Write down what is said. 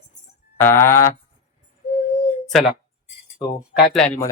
हा, चला. तो काय प्लॅन आहे मग?